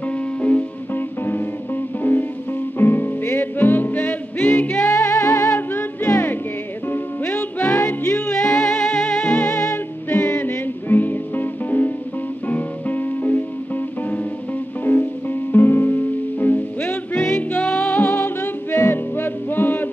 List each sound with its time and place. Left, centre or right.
0.4 s music: left
0.9 s music: left
4.8 s music: left
7.3 s music: left
8.3 s music: centre
9.5 s music: left
10.0 s music: left
14.9 s music: left
17.6 s music: centre
17.9 s music: left